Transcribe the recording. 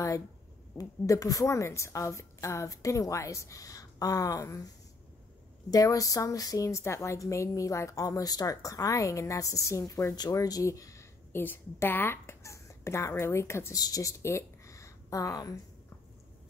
The performance of Pennywise. There was some scenes that like made me like almost start crying, and that's the scenes where Georgie is back, but not really, because it's just it.